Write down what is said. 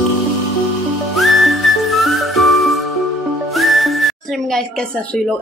Guys, कैसे आप सभी लोग?